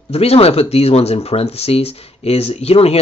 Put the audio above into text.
The reason why I put these ones in parentheses is you don't hear